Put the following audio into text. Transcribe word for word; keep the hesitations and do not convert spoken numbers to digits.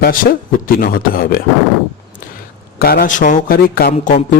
পাশে উত্তীর্ণ হতে হবে। কারা সহকারী কাম কম্পিউটার।